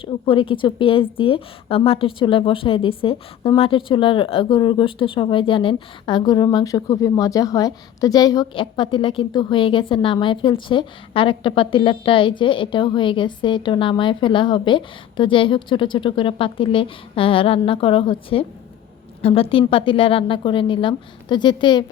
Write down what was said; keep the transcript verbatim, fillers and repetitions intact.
উপরে কিছু পেঁয়াজ দিয়ে মাটির চুলায় বসায় দিছে। তো মাটির চুলার গরুর গোশত সবাই জানেন, গরুর মাংস খুবই মজা হয়। তো যাই হোক, এক পাতিলা কিন্তু হয়ে গেছে, নামায় ফেলছে। আর একটা পাতিলাটা এই যে এটাও হয়ে গেছে, এটাও নামায় ফেলা হবে। তো যাই হোক, ছোট ছোট করে পাতিলে রান্না করা হচ্ছে। আমরা তিন পাতিলা রান্না করে নিলাম। তো যেতে।